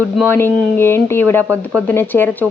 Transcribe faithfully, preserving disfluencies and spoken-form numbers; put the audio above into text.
Good morning. ఏంటి ఈవిడ పొద్దు పొద్దునే చీర చూ.